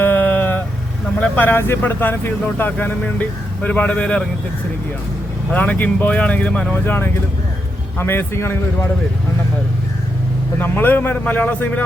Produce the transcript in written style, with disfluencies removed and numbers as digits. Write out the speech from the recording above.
നമ്മളെ പരാജയപ്പെടുത്താനും field out ആക്കാനും വേണ്ടി ഒരുപാട് പേര് ഇറങ്ങി തിരിച്ചിരിക്കുകയാണ്. അതാണ് കിംബോയ് ആണെങ്കിലും മനോജ് ആണെങ്കിലും അമേസിംഗ് ആണെങ്കിലും ഒരുപാട് പേര് അണ്ണന്മാർ. അപ്പം നമ്മൾ മലയാള സിനിമയിലെ